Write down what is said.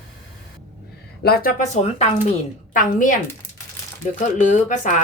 เราจะผสมตังหมี่นตังเมี่ยน หรือภาษา